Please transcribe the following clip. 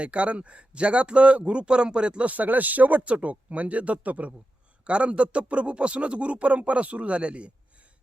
कारण जगातलं गुरुपरंपरेतलं सगळ्यात शेवटचं टोक म्हणजे दत्तप्रभू. कारण दत्तप्रभूपासूनच गुरुपरंपरा सुरू झालेली आहे.